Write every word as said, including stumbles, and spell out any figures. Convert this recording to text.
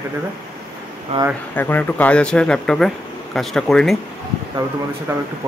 দেবে। আর এখন একটু কাজ আছে ল্যাপটপে, কাজটা করে নিই, তারপর তোমাদের সাথে আবার একটু।